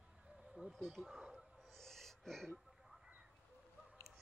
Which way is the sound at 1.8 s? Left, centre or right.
Centre.